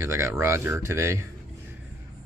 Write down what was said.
Because I got Roger today.